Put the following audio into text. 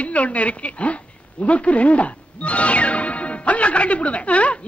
இன்னொன்னு இருக்கு. உமக்கு ரெண்டா? பல்ல கரண்டி போடுவேன்.